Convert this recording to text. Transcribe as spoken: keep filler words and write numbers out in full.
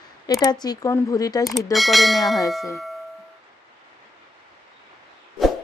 এটা চিকন ভুঁড়িটা সিদ্ধ করে নেওয়া হয়েছে।